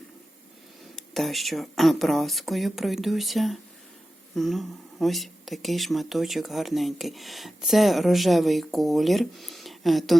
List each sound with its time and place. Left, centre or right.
0.9 s speech: centre